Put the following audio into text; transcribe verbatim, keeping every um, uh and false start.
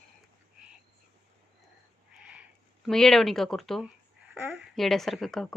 मग येड्यावानी का करतो? येड्यासारखं का?